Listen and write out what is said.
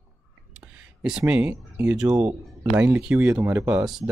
इसमें ये जो लाइन लिखी हुई है तुम्हारे पास,